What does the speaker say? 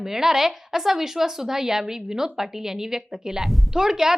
मिळणार आहे, असा विश्वास सुद्धा यावेळी विनोद पाटील यांनी व्यक्त केला आहे. थोडक्यात.